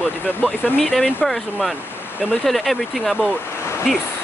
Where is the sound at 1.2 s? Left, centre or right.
Centre.